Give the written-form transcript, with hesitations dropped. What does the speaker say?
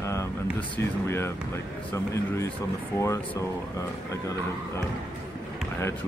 And this season we have like some injuries on the four, so I had to.